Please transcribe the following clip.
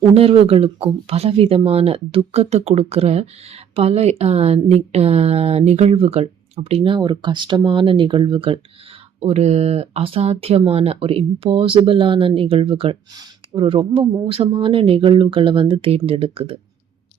உணர்வுகளுக்கும் பலவிதமான துக்கத்தை கொடுக்குற பல நிகழ்வுகள் அப்படின்னா ஒரு கஷ்டமான நிகழ்வுகள், ஒரு அசாத்தியமான, ஒரு இம்பாசிபிளான நிகழ்வுகள், ஒரு ரொம்ப மோசமான நிகழ்வுகளை வந்து தேர்ந்தெடுக்குது.